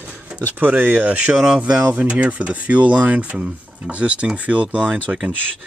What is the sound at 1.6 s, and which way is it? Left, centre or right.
Speech, right.